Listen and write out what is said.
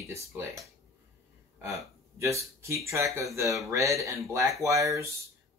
Display. Just keep track of the red and black wires.